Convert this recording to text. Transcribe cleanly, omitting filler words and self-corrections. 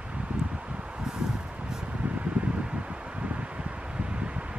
(no speech)